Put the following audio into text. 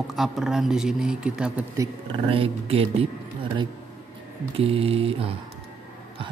Up run di sini kita ketik regedit,